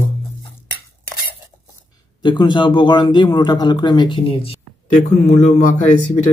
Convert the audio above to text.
দেখুন সব উপকরণ দিয়ে মূলোটা ভালো করে মেখে নিয়েছি। দেখুন মূলো মাখা রেসিপিটা।